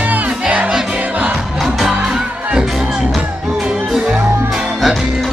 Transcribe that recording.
Never give up.